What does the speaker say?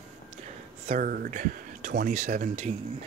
3rd, 2017.